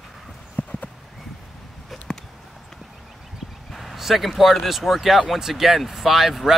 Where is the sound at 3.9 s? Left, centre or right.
Centre.